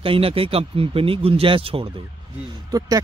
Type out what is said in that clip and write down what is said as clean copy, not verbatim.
कहीं ना कहीं कंपनी गुंजाइश छोड़ दे। तो।